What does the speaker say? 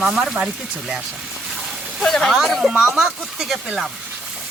মামার বাড়িতে চলে আসা। আর মামা কোত্থেকে পেলাম?